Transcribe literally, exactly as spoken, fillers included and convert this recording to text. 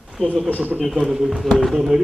Хто за те, щоб прийняти дане, дане.